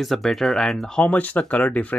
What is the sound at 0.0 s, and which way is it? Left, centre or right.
Speech, centre.